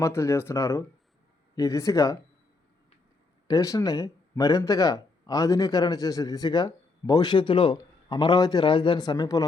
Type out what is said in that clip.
మరమ్మతులు చేస్తున్నారు. ఈ దిశగా స్టేషన్ని మరింతగా ఆధునీకరణ చేసే దిశగా భవిష్యత్తులో అమరావతి రాజధాని సమీపంలో.